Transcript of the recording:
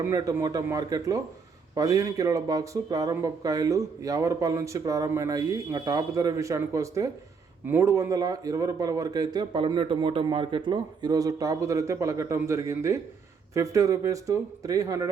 Tomato మార్కెట్లో 15 కిలోల box ప్రారంభ కాయలు 50 రూపాయల నుంచి ప్రారంభమైనాయి. ఇంకా టాప్ ధర విషయానికి వస్తే 320 రూపాయల వరకు అయితే పలమనేరు టమోటా మార్కెట్లో ఈరోజు టాప్ ధర అయితే పలకటం జరిగింది. 50 rupees to 300.